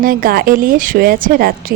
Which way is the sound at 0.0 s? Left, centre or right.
Right.